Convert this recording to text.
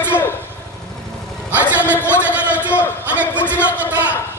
ଆଜି ଆମେ କୋଉ ଜାଗାରେ ଅଛୁ, ଆମେ ବୁଝିବା କଥା।